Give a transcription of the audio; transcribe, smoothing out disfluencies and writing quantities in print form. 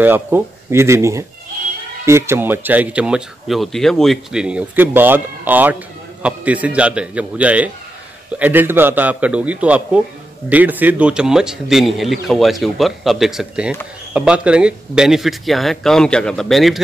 आपको ये देनी है, 1 चम्मच, चाय की चम्मच जो होती है वो एक देनी है। उसके बाद 8 हफ्ते से ज़्यादा जब हो जाए तो एडल्ट में आता है आपका डॉगी, तो आपको 1.5 से 2 चम्मच देनी है, लिखा हुआ है इसके ऊपर, आप देख सकते हैं। अब बात करेंगे बेनिफिट्स क्या है, काम क्या करता है। बेनिफिट्स।